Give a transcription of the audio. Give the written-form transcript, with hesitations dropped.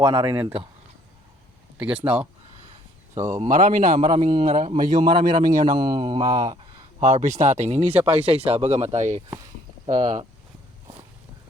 Na rin ito. Tigas na oh. So marami na, medyo marami-rami ngayon ang ma-harvest natin. Hindi siya pa isa-isa, bagamat ay.